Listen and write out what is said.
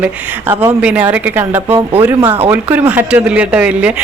അപ്പം പിന്നെ അവരൊക്കെ കണ്ടപ്പോൾ ഓൽക്കൊരു മാറ്റമൊന്നുമില്ല കേട്ടോ വലിയ.